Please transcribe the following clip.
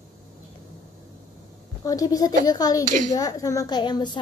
Oh, dia bisa 3 kali juga sama kayak yang besar.